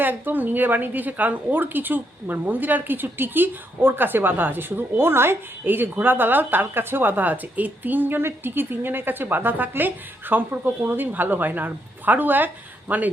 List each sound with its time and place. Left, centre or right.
0.0 s a woman's voice: right